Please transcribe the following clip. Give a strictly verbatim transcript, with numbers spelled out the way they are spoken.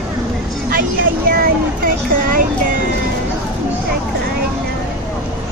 哎呀呀，你太可爱了，你太可爱了。